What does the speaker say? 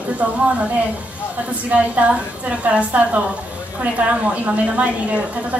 いくと思うので、私がいたゼロからスタートをこれからも今目の前にいる方た